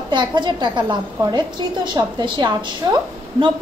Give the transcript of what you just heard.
1000 টাকা লাভ করে, তৃতীয় সপ্তাহে সে 890।